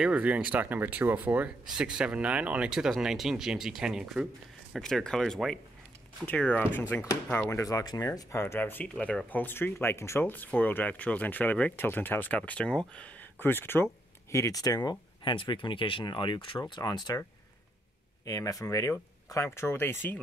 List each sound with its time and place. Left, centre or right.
0.0 s speech: centre
1.7 s speech: centre
4.7 s speech: centre; by 7.6 s left
8.0 s speech: left
8.9 s speech: centre
9.3 s speech: left
10.2 s speech: left
14.3 s speech: left
14.9 s speech: left
16.7 s speech: left
18.2 s speech: left